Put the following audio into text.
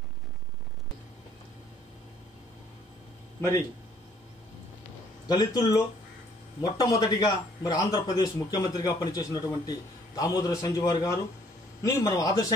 మరి దళితుల్లో మొట్టమొదటిగా మరి ఆంధ్రప్రదేశ్ ముఖ్యమంత్రిగా పనిచేసినటువంటి దామోదర సంజీవయ్య గారుని మనం ఆదర్శంగా.